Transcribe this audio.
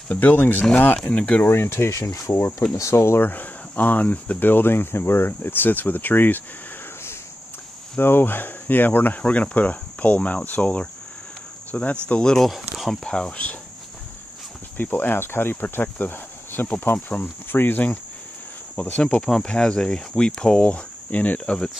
The building's not in a good orientation for putting the solar on the building and where it sits with the trees. Though, yeah, we're going to put a pole mount solar. So that's the little pump house. As people ask, how do you protect the SimplePump from freezing? Well, the SimplePump has a weep hole in it of its